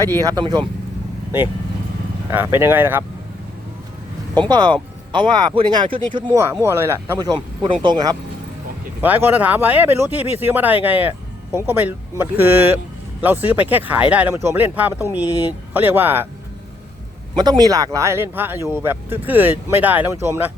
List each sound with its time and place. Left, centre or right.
0.2 s speech: centre
2.3 s speech: centre
4.4 s speech: centre
17.6 s speech: centre